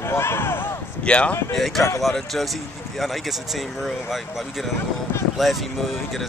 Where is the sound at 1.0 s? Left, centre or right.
Centre.